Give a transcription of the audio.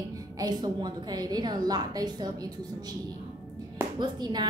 Ace of Wands, okay? They done locked themselves into some shit. What's the Nine